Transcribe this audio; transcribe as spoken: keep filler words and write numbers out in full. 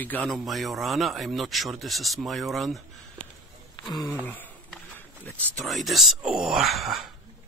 Origanum majorana. I'm not sure this is Majoran. Mm. Let's try this. Oh.